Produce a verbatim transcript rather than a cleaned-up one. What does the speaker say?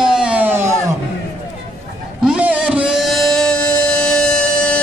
Lore.